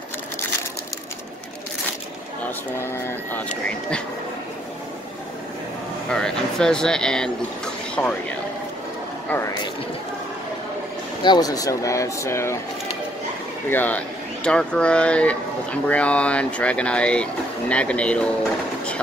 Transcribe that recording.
Last one. Oh, it's green. Alright, Unfezant and Lucario. Alright. That wasn't so bad, so we got Darkrai with Umbreon, Dragonite, Naganadel,